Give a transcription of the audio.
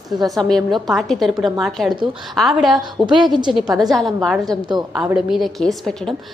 సమయంలో పార్టీ తరపున మాట్లాడుతూ ఆవిడ ఉపయోగించని పదజాలం వాడటంతో ఆవిడ మీద కేసు పెట్టడం.